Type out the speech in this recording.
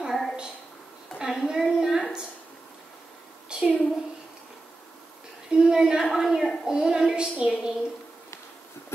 Heart, and learn not on your own understanding.